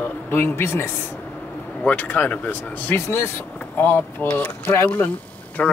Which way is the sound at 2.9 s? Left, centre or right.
Left.